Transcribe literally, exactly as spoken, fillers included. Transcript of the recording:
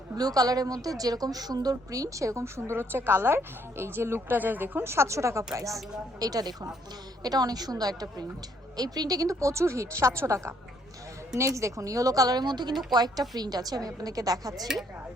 Blue কালারের মধ্যে যেরকম সুন্দর প্রিন্ট সেরকম সুন্দর হচ্ছে কালার। এই যে লুকটা যা দেখুন, সাতশো টাকা প্রাইস। এইটা দেখুন, এটা অনেক সুন্দর একটা প্রিন্ট। এই প্রিন্টে কিন্তু প্রচুর হিট, সাতশো টাকা। নেক্সট দেখুন, ইয়েলো কালারের মধ্যে কিন্তু কয়েকটা প্রিন্ট আছে, আমি আপনাদেরকে দেখাচ্ছি।